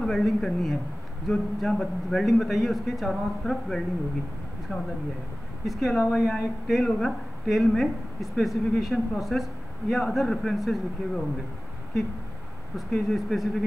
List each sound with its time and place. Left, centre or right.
0.0 s speech: centre
4.7 s speech: centre
5.7 s speech: centre
12.7 s speech: centre